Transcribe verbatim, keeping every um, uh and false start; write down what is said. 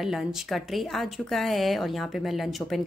Lunch का tray आ चुका है और यहाँ पे मैं लंच ओपन।